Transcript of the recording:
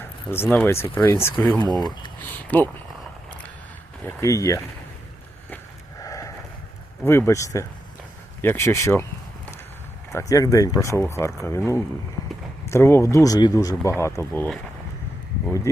Знавець української мови. Ну, який є. Вибачте, якщо що. Так, як день пройшов у Харкові? Ну, тривог дуже і дуже багато було.